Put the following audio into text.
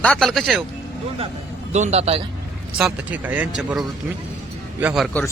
दाताला कसे आहे हो? दोन दात आहे का? चालतं, ठीक आहे. यांच्या बरोबर तुम्ही व्यवहार करू.